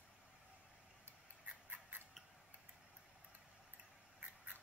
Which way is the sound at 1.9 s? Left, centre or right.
Right.